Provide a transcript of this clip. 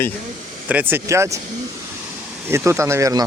35. І тут, мабуть,